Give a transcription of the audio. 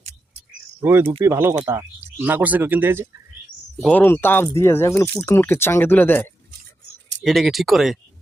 রোদ উঠবি ভালো কথা, না করছে কেউ, কিন্তু এই যে গরম তাপ দিয়ে যে একদম পুটকে মুটকে চাঙ্গে তুলে দেয়, এটাকে ঠিক করে?